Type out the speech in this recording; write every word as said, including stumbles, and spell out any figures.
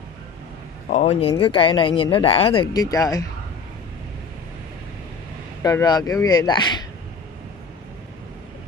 Ồ, nhìn cái cây này nhìn nó đã thiệt chứ trời. Rồi rồi kiểu gì đã.